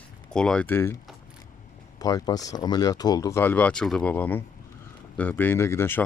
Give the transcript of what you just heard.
Kolay değil. Bypass ameliyatı oldu. Kalbi açıldı babamın. Beyine giden şah.